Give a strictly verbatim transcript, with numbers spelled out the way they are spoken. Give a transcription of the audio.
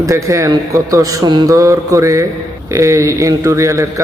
দেখেন কত সুন্দর করে এই ইন্টেরিয়ালের।